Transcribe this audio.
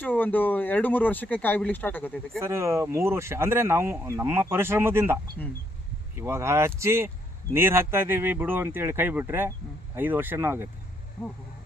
ಒಂದು 2-3 ವರ್ಷಕ್ಕೆ ಕಾಯಿ ಬಿಡ್ಲಿಕ್ಕೆ ಸ್ಟಾರ್ಟ್ ಆಗುತ್ತೆ ಇದಕ್ಕೆ? ಸರ್, 3 ವರ್ಷ. ಅಂದ್ರೆ ನಾವು ನಮ್ಮ ಪರಿಶ್ರಮದಿಂದ ಇವಾಗ ಹಚ್ಚಿ ನೀರು ಹಾಕ್ತಾ ಇದೀವಿ ಬಿಡು ಅಂತೇಳಿ ಕೈ ಬಿಟ್ರೆ 5 ವರ್ಷನೂ ಆಗುತ್ತೆ.